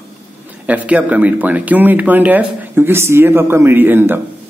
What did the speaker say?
F क्या आपका mid point है। क्यों मिड पॉइंट है एफ? क्योंकि CF आपका मीडियन था।